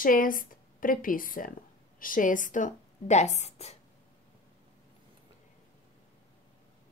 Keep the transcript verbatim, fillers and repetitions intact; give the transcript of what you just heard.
Šest prepisujemo. Šesto deset.